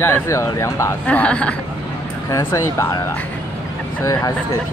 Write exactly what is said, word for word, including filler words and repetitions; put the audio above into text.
家也是有两把刷子，可能剩一把了啦，所以还是可以。